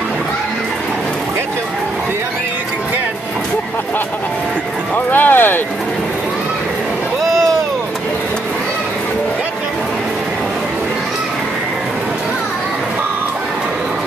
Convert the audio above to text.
Catch 'em. See how many you can catch. All right. Whoa! Catch 'em.